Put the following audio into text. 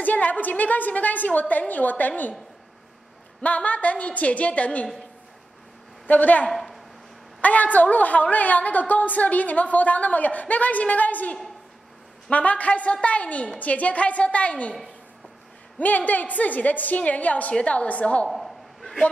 间来不及，没关系，没关系，我等你，我等你，妈妈等你，姐姐等你，对不对？哎呀，走路好累啊，那个公车离你们佛堂那么远，没关系，没关系，妈妈开车带你，姐姐开车带你。面对自己的亲人要学道的时候，我们。